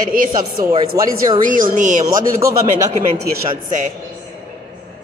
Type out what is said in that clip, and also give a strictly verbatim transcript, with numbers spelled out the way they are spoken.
Ace of Swords. What is your real name? What did the government documentation say?